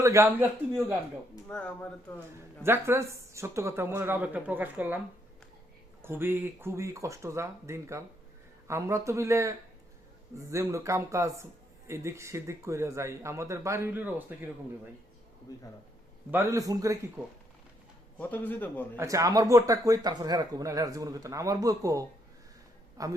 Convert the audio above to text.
গান গা, তুমিও গান গাও। না, আমার তো। যাক ফ্রেন্ডস, সত্য কথা মনের আবেগটা প্রকাশ করলাম। খুবই খুবই কষ্ট যা দিনকাল। আমরা তো মিলে যেমন কাম কাজ এদিক সেদিক করে যাই, আমাদের বাড়ির অবস্থা কিরকম রে ভাই? খুবই খারাপ। বাড়ির ফোন করে কি কো? কত কিছু তো বলে। আচ্ছা, আমার বউটা কই, তারপর হেরা কইব না, হেরা জীবন কইতো না। আমার বউ কো। আমি।